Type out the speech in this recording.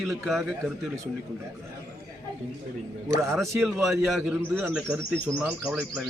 அரசியலுக்காக கருத்துக்களை சொல்லிக் கொண்டிருக்கிறார். ஒரு அரசியல்வாதியாக இருந்து அந்த கருத்தை சொன்னால் கவலைப்பட.